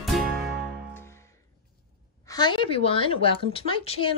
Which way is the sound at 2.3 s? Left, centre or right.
Centre.